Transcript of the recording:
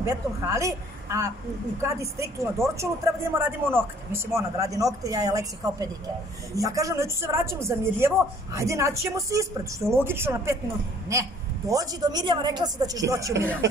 Beton hali, a u K distriktu na Dorćolu treba da idemo radimo nokte. Mislim, ona da radi nokte, ja i Aleksi kao pedike. I ja kažem, neću se vraćam za Mirijevo, ajde naći ćemo se ispred, što je logično na 5 minuta. Ne, dođi do Mirjeva, rekla si da ćeš doći u Mirijevo.